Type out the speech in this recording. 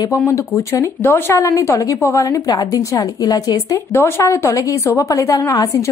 దీపం ముందు కూర్చొని దోషాలన్నీ తొలగిపోవాలని ప్రార్థించాలి. ఇలా చేస్తే దోషాలు తొలగి శుభ ఫలితాలను ఆశించ.